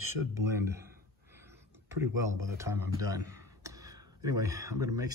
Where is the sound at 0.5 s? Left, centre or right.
Centre.